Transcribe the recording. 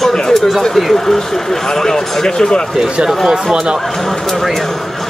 Yeah. Who's after you? I don't know. I guess you'll go after Okay, Shadow Force 1 up. I'm after Raya.